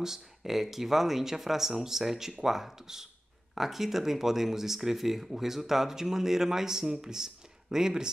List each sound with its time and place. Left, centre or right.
0.0 s speech: centre